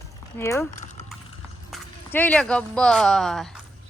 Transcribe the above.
એવું જોઈ લે ગબ્બર.